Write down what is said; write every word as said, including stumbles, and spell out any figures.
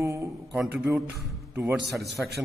Contribute towards satisfaction.